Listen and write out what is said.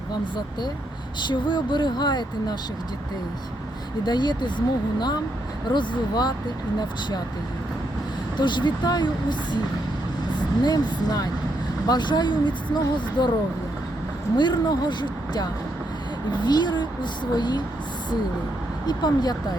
Вам за те, що ви оберігаєте наших дітей і даєте змогу нам розвивати і навчати їх. Тож вітаю усіх з Днем Знань, бажаю міцного здоров'я, мирного життя, віри у свої сили. І пам'ятайте,